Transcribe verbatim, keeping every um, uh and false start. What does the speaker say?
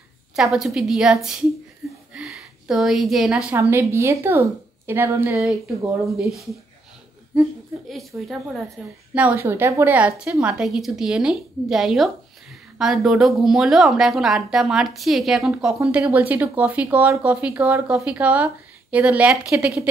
চাপাচুপি দিয়ে আছি। তো এই যে এনার সামনে বিয়ে, তো এনার অনেক একটু গরম বেশি। এই সোয়েটার পরে আছে। না, ও সোয়েটার পরে আছে, মাথায় কিছু দিয়ে নেই। যাই হোক, আর ডোডো ঘুমোলো, আমরা এখন আড্ডা মারছি। একে এখন কখন থেকে বলছি একটু কফি কর, কফি কর, কফি খাওয়া, এ তো ল্যাদ খেতে খেতে।